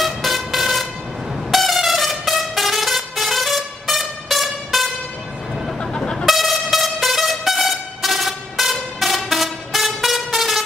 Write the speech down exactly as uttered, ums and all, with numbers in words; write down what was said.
(no speech)